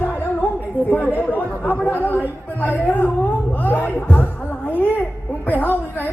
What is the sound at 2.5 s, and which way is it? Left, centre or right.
Music, left.